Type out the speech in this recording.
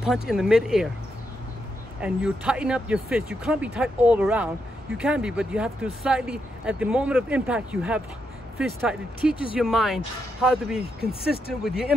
Punch in the mid-air and you tighten up your fist. You can't be tight all around. You can be, but you have to slightly, at the moment of impact, you have fist tight. It teaches your mind how to be consistent with your